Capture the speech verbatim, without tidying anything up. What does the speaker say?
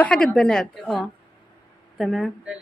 حاجة بنات. آه تمام. ده.